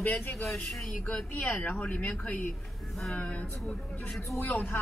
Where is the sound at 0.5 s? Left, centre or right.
Centre.